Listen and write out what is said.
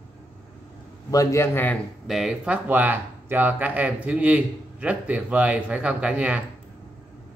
Bên gian hàng để phát quà cho các em thiếu nhi, rất tuyệt vời phải không cả nhà?